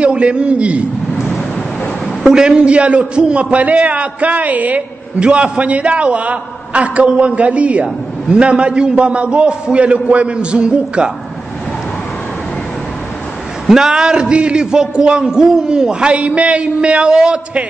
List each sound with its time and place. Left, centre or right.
0.0 s a man's voice: right
2.2 s a man's voice: centre
13.7 s a man's voice: centre